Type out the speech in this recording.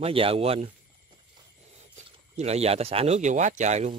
Mới giờ quên. Với lại giờ ta xả nước vô quá trời luôn.